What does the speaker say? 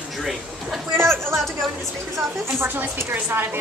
Dream. We're not allowed to go into the speaker's office? Unfortunately, speaker is not available.